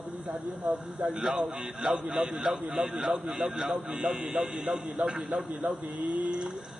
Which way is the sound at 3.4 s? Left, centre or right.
Centre.